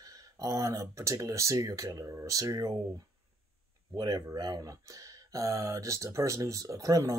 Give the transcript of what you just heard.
on a particular serial killer or a serial whatever, I don't know. Just a person who's a criminal.